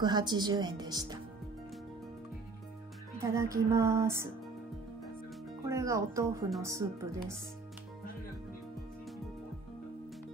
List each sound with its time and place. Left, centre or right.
0.0 s a woman's voice: centre
3.2 s a woman's voice: centre
5.7 s a woman's voice: centre